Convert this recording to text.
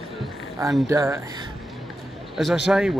And as I say,